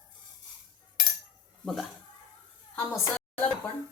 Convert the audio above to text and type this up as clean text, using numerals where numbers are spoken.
बघा, हा मसाला आपण.